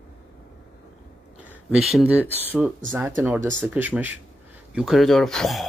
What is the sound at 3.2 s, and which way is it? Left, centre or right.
Speech, centre.